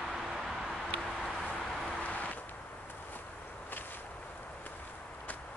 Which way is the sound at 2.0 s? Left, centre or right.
Left.